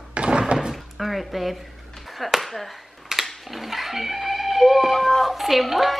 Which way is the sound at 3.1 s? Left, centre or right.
Centre.